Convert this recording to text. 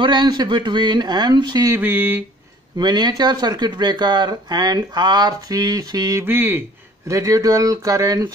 Difference between MCB, miniature circuit breaker, and RCCB, residual current